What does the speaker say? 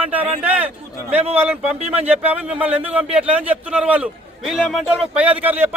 ఏమంటారంటే మేము వాళ్ళని పంపించమని చెప్పాము, మిమ్మల్ని ఎందుకు పంపించట్లేదని చెప్తున్నారు వాళ్ళు. వీళ్ళు ఏమంటారు, మాకు పై అధికారులు చెప్పారు.